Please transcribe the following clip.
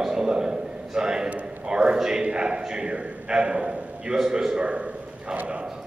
2011. Signed, R. J. Papp, Jr., Admiral, U.S. Coast Guard, Commandant.